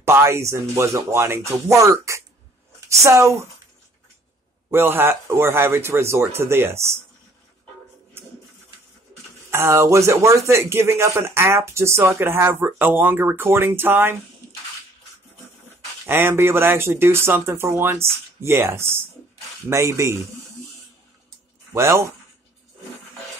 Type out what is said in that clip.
Bison wasn't wanting to work. So, we're having to resort to this. Was it worth it giving up an app just so I could have a longer recording time? And be able to actually do something for once? Yes. Maybe. Well,